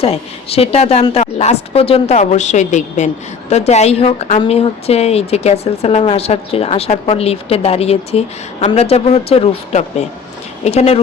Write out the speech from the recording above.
চাই সেটা জানতে লাস্ট পর্যন্ত অবশ্যই দেখবেন। তো যাই হোক, আমি হচ্ছে এই যে ক্যাসেল সালাম আসার পর লিফটে দাঁড়িয়েছি। আমরা যাব হচ্ছে রুফটপে। এখানে।